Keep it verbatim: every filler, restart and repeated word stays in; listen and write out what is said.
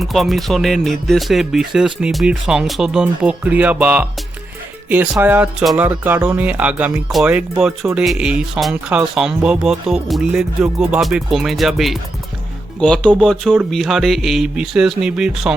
কমিশনের নির্দেশে বিশেষ নিবিড় সংশোধন প্রক্রিয়া বা এসআইআর চলার কারণে আগামী কয়েক বছরে এই সংখ্যা সম্ভবত উল্লেখযোগ্যভাবে কমে যাবে। গত বছর বিহারে এই বিশেষ নিবিড়।